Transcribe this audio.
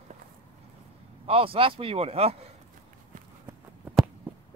Oh, so that's where you want it, huh?